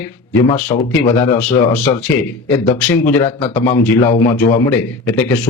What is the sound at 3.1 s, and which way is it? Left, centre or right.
Speech, centre.